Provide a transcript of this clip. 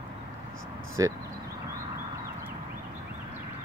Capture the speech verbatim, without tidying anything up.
Sit.